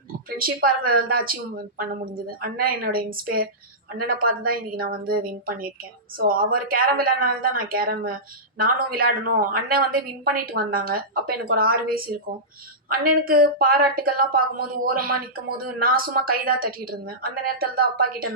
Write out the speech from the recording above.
ஃப்ரெண்ட்ஷிப்பாக இருக்கிறதால தான் அச்சீவ் பண்ண முடிஞ்சது. அண்ணன் என்னோட இன்ஸ்பயர். அண்ணனை பார்த்து தான் இன்றைக்கி நான் வந்து வின் பண்ணியிருக்கேன். ஸோ அவர் கேரம் விளையாடுனால தான் நான் கேரம் நானும் விளையாடணும். அண்ணன் வந்து வின் பண்ணிட்டு வந்தாங்க. அப்போ எனக்கு ஒரு 6 வயசு இருக்கும். அண்ணனுக்கு பாராட்டுக்கள்லாம் பார்க்கும்போது ஓரமாக நிற்கும் போது நான் சும்மா கை தான் தட்டிகிட்டு இருந்தேன். அந்த நேரத்தில் தான் அப்பா கிட்ட.